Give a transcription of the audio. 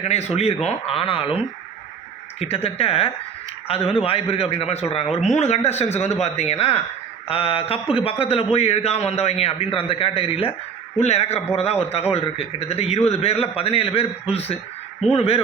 ஏற்கனவே சொல்லியிருக்கோம். ஆனாலும் கிட்டத்தட்ட அது வந்து வாய்ப்பு இருக்குது அப்படின்ற மாதிரி சொல்கிறாங்க. ஒரு 3 கண்டஸ்டன்ஸுக்கு வந்து பார்த்தீங்கன்னா கப்புக்கு பக்கத்தில் போய் எடுக்காமல் வந்தவங்க அப்படின்ற அந்த கேட்டகரியில் உள்ளே இறக்குற போகிறதா ஒரு தகவல் இருக்குது. கிட்டத்தட்ட 20 பேரில் 17 பேர் புதுசு, 3 பேர்.